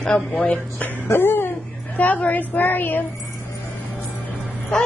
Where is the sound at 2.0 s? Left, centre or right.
Left.